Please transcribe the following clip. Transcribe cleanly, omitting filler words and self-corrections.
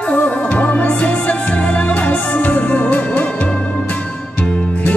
험한 세상 살아왔어.